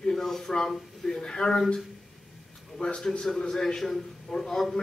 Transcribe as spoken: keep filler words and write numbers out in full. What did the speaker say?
You know, from the inherent Western civilization or augment.